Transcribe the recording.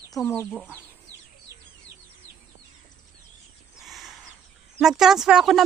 Tumubo. Nag-transfer ako ng